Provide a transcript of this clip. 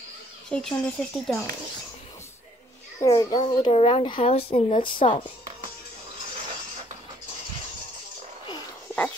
$650. We're done with the roundhouse and let's solve it. That's